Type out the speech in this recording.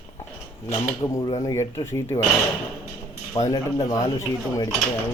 നമുക്ക് മുഴുവനും 8 ഷീറ്റ് വേണമായിരുന്നു. 18-ന്റെ 4 ഷീറ്റ് മേടിച്ചിട്ട് ഞങ്ങൾ.